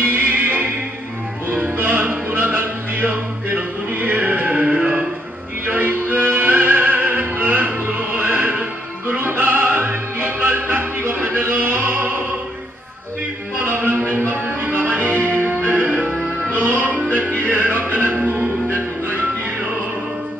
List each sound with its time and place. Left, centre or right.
0.0 s music: right
5.7 s music: right
14.2 s music: right
17.3 s music: left
18.1 s music: right